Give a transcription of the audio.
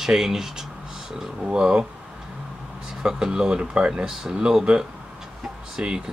Changed as well. See if I can lower the brightness a little bit. So you can